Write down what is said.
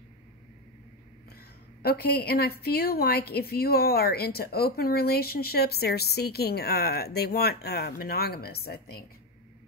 Okay, and I feel like if you all are into open relationships, they're seeking, they want monogamous, I think.